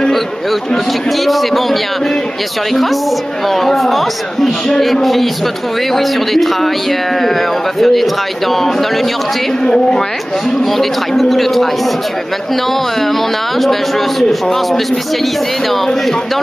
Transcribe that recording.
Objectif, c'est bon, bien sûr les crosses, bon, en France, et puis se retrouver, oui, sur des trails. On va faire des trails dans le Niortais. Ouais. Bon, des trails, beaucoup de trails, si tu veux. Maintenant, à mon âge, ben, je pense me spécialiser dans